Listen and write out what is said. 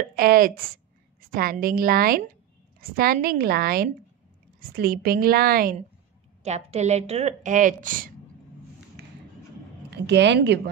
H. Standing line, standing line, sleeping line. Capital letter H. Again give